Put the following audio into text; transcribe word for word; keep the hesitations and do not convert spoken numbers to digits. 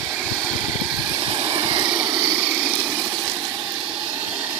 (no speech)